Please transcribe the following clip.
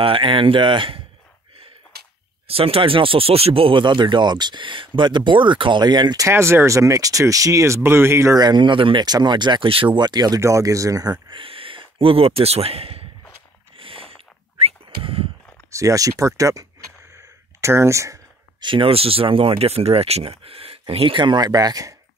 And sometimes not so sociable with other dogs. But the Border Collie, and Tazz there is a mix too. She is Blue Heeler and another mix. I'm not exactly sure what the other dog is in her. We'll go up this way. See how she perked up? Turns. She notices that I'm going a different direction now. And he come right back.